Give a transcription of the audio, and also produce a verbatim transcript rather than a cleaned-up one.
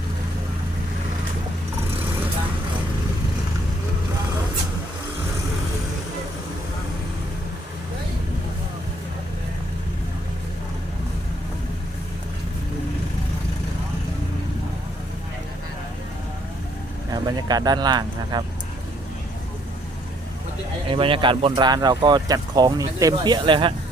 อ่าบรรยากาศด้านล่างนะครับ ในบรรยากาศบนร้านเราก็จัดของนี่เต็มเปี้ยเลยฮะ